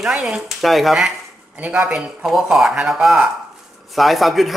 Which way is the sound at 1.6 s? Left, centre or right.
Right.